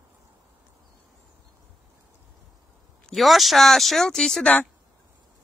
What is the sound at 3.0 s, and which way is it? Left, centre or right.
Speech, centre.